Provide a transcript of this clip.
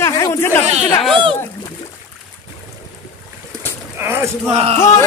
Hai, on·china, on·china.